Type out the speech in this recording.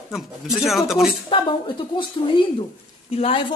Não, não precisa tirar não, tá bonito. Tá bom, eu tô construindo e lá eu vou.